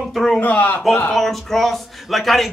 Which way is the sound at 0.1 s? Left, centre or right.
Centre.